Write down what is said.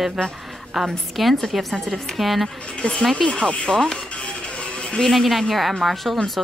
Skin, so if you have sensitive skin, this might be helpful. $3.99 here at Marshalls. I'm so